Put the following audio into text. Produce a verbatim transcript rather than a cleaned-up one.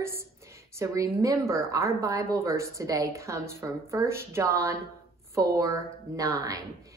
So remember, our Bible verse today comes from First John four nine.